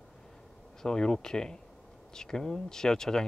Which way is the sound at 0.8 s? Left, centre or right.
Left.